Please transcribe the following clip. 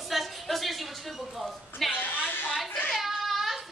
No, seriously, which football goals? No, I'm quite serious.